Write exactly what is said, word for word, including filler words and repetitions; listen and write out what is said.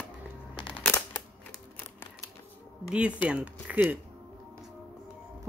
Dizendo que